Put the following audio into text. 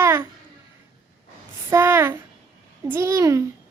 সা, জিম।